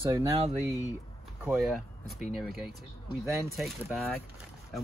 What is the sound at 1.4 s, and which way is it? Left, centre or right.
Speech, centre.